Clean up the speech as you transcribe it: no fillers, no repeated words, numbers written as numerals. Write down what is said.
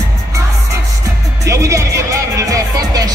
Yo, we gotta get louder than that. Fuck that.